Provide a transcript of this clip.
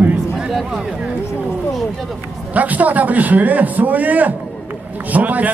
Так что там решили, судьи? Счет.